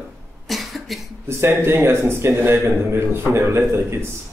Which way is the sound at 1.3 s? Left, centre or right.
Right.